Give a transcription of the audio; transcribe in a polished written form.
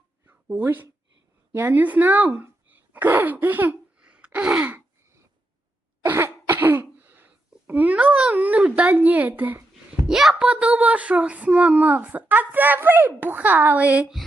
Ой, я не знав. Ну, да нет. Я подумав, що сломався, а це ви бухали.